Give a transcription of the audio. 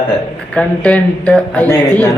Content ಐತಿ.